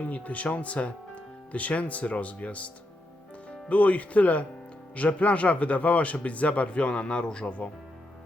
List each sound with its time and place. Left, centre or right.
0.0 s speech: left
3.7 s speech: left